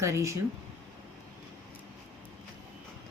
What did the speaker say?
કરીશું.